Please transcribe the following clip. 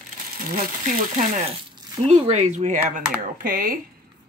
And let's see what kind of Blu-rays we have in there, okay?